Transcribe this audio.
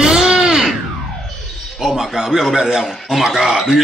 Oh my God, we got to go back to that one. Oh my God. Do you